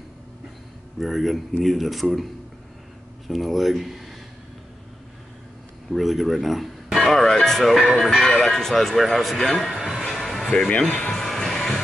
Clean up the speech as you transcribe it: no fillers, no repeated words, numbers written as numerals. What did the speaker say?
Very good. You needed that food. It's in the leg. Really good right now. All right, so we're over here at Exercise Warehouse again. Fabian.